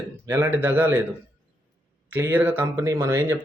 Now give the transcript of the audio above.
ఎలాంటి దగా లేదు. క్లియర్గా కంపెనీ మనం ఏం చెప్తాం.